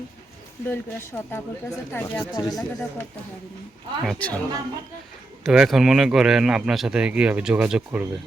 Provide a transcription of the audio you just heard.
দোল করে শতাপর কাছে থাকি, আর পড়ালেখাটা করতে পারিনি। আচ্ছা, তো এখন মনে করেন আপনার সাথে কীভাবে যোগাযোগ করবে?